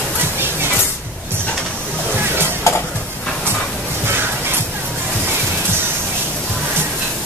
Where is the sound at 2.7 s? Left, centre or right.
Left.